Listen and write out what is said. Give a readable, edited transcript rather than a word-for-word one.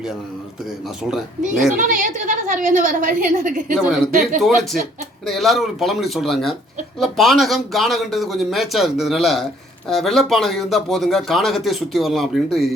நான் சொல்கிறேன். நீங்க சொன்னா நான் ஏத்துக்க தானே சார் வேணும், வேற வழி என்ன இருக்கு? இல்லை மேடம், எனக்கு திடீர்னு தோணுச்சு. ஏன்னா எல்லாரும் ஒரு பழமொழி சொல்கிறாங்க. இல்லை பானகம் கானகன்றது கொஞ்சம் மேட்சாக இருந்ததுனால வெள்ளைப்பானகம் இருந்தால் போதுங்க, கானகத்தையே சுற்றி வரலாம் அப்படின்ட்டு.